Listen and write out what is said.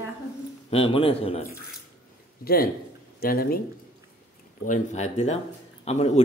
হ্যাঁ, মনে আছে ওনার, বুঝছেন? তাহলে আমি 0.5 দিলাম। আমার।